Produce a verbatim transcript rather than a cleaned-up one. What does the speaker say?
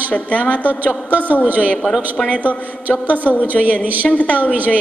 શ્રદ્ધામાં તો ચોક્કસ હોવું જોઈએ, પરોક્ષપણે તો ચોક્કસ હોવું જોઈએ, નિશંકતા હોવી જોઈએ.